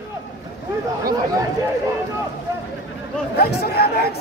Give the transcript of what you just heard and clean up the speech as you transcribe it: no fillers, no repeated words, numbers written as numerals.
اكسب يا.